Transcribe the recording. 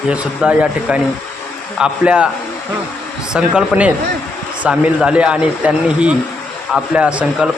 हे सुद्धा या ठिकाणी आपल्या संकल्पनेत सामील झाले आणि त्यांनीही आपल्या संकल्प.